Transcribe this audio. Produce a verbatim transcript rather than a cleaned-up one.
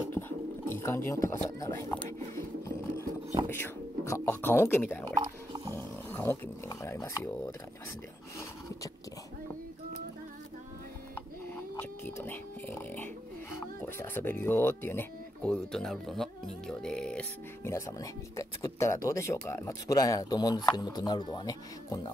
ょっとな、いい感じの高さにならへん、これ。うん、よいしょ。か、あ、棺桶みたいな、これ。うん、棺桶みたいにもなりますよーって感じますんで。チャッキーね。チャッキーとね、えー、こうして遊べるよーっていうね、こういうドナルドの人形です。皆さんもね、一回作ったらどうでしょうか。まあ、作らないと思うんですけども、ドナルドはね、こんな。